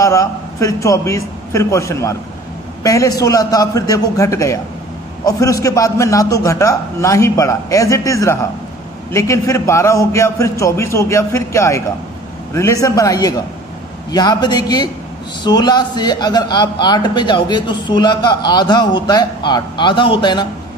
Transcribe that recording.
12, फिर 24, फिर question mark. पहले 16 था, फिर देखो घट गया, और फिर उसके बाद में ना तो घटा ना ही बढ़ा, as it is रहा। लेकिन फिर 12 हो गया, फिर 24 हो गया, फिर क्या आएगा? रिलेशन बनाइएगा। यहाँ पे देखिए 16 से अगर आप 8 पे जाओगे तो 16 का आधा होता है 8, आधा होता है ना।